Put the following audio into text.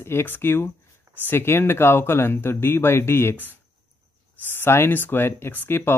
X cube, second का अवकलन तो d by d x sine square x के।